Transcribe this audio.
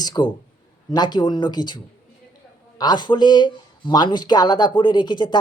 নাকি অন্য কিছু? আসলে মানুষকে আলাদা করে রেখেছে।